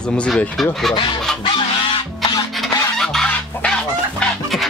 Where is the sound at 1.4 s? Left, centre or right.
Left.